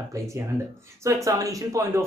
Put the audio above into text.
Apply ചെയ്യാനുണ്ട്. So examination point of